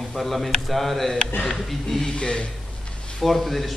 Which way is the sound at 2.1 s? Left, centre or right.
Left.